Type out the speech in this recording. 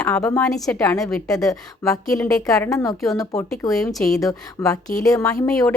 അപമാനിച്ചിട്ടാണ് വിട്ടത്. വക്കീലിന്റെ കരണം നോക്കി ഒന്ന് പൊട്ടിക്കുകയും ചെയ്തു. വക്കീല് മഹിമയോട്.